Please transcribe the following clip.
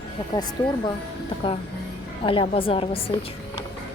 Якась торба, така а-ля базар висить.